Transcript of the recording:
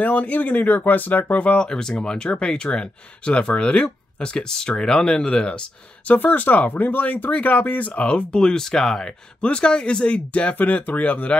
And even getting to request a deck profile every single month you're a patron. So without further ado, let's get straight on into this. So first off, we're going to be playing 3 copies of Blue Sky. Blue Sky is a definite 3 up in the deck.